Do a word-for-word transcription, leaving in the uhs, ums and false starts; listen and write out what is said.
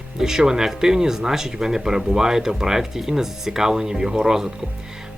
Якщо ви не активні, значить, ви не перебуваєте в проєкті і не зацікавлені в його розвитку.